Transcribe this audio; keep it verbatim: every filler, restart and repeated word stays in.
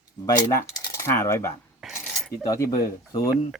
ใบละ ห้าร้อย บาท ติดต่อที่เบอร์ ศูนย์